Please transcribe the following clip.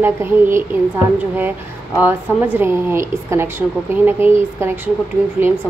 ना कहीं ये इंसान जो है समझ रहे हैं इस कनेक्शन को, कहीं ना कहीं इस कनेक्शन को ट्विन फ्लेम।